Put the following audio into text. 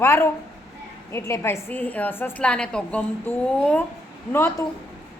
વારો. એટલે ભાઈ, સિંહ સસલાને તો ગમતું નહોતું.